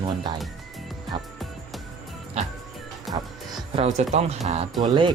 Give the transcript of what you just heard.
นวนใด ครับ อ่ะ ครับ เราจะต้องหาตัวเลข